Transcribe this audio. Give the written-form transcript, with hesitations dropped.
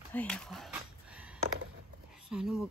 Ay, nako. Sana wag.